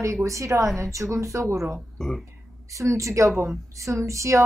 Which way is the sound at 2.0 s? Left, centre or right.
Centre.